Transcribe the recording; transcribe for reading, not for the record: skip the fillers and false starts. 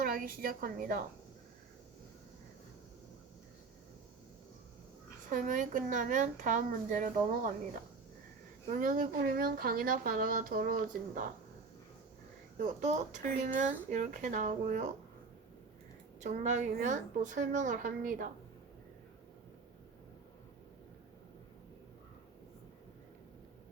하기 시작합니다. 설명이 끝나면 다음 문제로 넘어갑니다. 농약을 뿌리면 강이나 바다가 더러워진다. 이것도 틀리면 이렇게 나오고요. 정답이면 또 설명을 합니다.